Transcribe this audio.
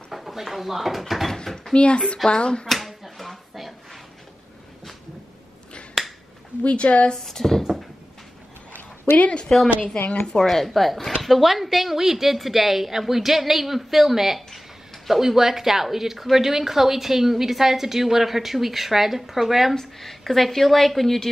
Like a lot. Me as well. We didn't film anything for it, but the one thing we did today, and we didn't even film it, but we worked out. We're doing Chloe Ting. We decided to do one of her 2-week shred programs because I feel like when you do